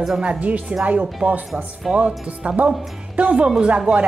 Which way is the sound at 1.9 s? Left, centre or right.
Right.